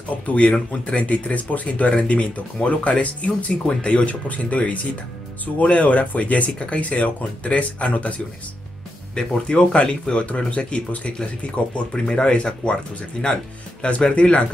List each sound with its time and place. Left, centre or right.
0.1 s speech: left
6.6 s speech: left
9.1 s speech: left
12.1 s speech: left
13.8 s speech: left